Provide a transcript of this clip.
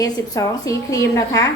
A12 สีครีมนะคะ